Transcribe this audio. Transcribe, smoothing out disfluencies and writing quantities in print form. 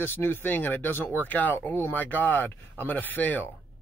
This new thing and it doesn't work out. Oh my God, I'm going to fail.